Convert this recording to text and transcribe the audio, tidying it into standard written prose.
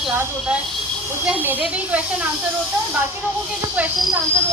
Class होता है उसमें मेरे भी क्वेश्चन आंसर होता है और बाकी लोगों के जो क्वेश्चन आंसर।